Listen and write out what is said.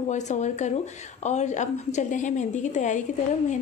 Voice over करूँ। और अब हम चलते हैं मेहंदी की तैयारी की तरफ।